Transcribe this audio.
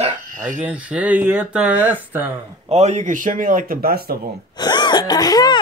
I can show you the rest of them. Oh, you can shimmy like the best of them.